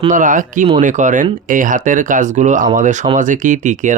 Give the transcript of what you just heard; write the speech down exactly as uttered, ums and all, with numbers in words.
আপনারা কি মনে করেন, এই হাতের কাজগুলো আমাদের সমাজে কি টিকিয়ে?